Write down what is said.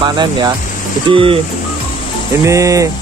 Panen ya. Jadi ini.